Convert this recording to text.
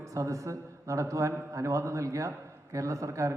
സദസ്സ് നടത്തുവാൻ അനുവാദം നൽകിയ കേരള സർക്കാരിന്.